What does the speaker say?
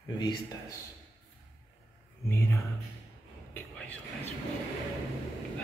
Vistas. Mira qué guay son las.